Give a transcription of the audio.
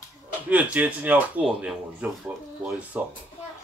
越接近要过年，我就不会送了。